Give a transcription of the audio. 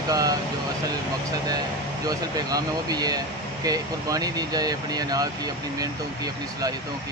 का जो असल मकसद है, जो असल पैगाम है, वो भी ये है कि कुर्बानी दी जाए अपनी अना की, अपनी मेहनतों की, अपनी सलाहियतों की।